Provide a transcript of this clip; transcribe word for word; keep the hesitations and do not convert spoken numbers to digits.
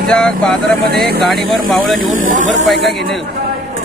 बाजारामध्ये गाडीवर मावळं नेऊन मूठभर पैका घेणं.